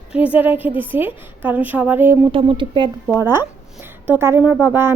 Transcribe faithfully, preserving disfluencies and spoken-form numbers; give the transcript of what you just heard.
ফ্রিজে রেখে দিছি, কারণ সবারই মোটামুটি পেট ভরা। তো কারিমার বাবা।